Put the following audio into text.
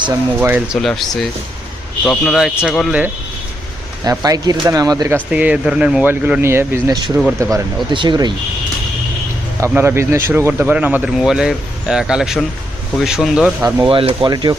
Mobile চলে আসছে। তো আপনারা ইচ্ছা করলে পাইকারি দামে আমাদের কাছ থেকে এ ধরনের মোবাইলগুলো নিয়ে বিজনেস শুরু করতে পারেন। অতি শীঘ্রই আপনারা বিজনেস শুরু করতে পারেন। আমাদের মোবাইলের কালেকশন খুবই সুন্দর আর মোবাইলের কোয়ালিটিও।